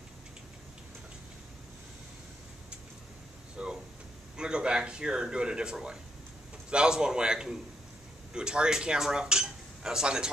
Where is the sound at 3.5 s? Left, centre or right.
Centre.